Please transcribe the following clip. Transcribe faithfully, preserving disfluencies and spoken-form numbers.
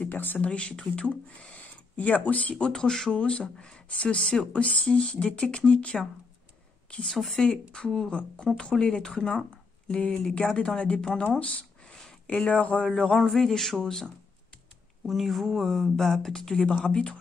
Des personnes riches et tout et tout. Il y a aussi autre chose, c'est aussi des techniques qui sont faites pour contrôler l'être humain, les, les garder dans la dépendance et leur, leur enlever des choses. Au niveau, euh, bah, peut-être de libre arbitre.